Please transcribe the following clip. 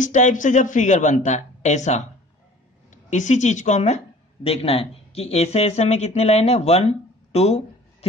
इस टाइप से जब फिगर बनता है ऐसा, इसी चीज को हमें देखना है कि ऐसे ऐसे में कितनी लाइन है, 1 2 3।